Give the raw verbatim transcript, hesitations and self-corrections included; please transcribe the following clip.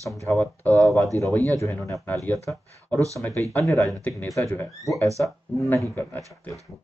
समझौतावादी रवैया जो है इन्होंने अपना लिया था और उस समय कई अन्य राजनीतिक नेता जो है वो ऐसा नहीं करना चाहते थे।